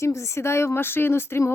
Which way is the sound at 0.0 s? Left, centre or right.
Left.